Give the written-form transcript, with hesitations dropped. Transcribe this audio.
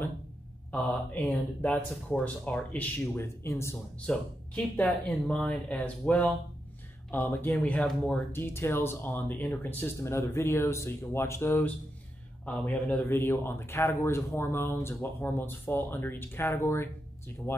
And that's, of course, our issue with insulin. So keep that in mind as well. Again, we have more details on the endocrine system in other videos, so you can watch those. We have another video on the categories of hormones and what hormones fall under each category, so you can watch.